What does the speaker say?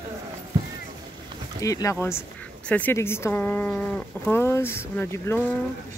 Et la rose. Celle-ci, elle existe en rose, on a du blanc.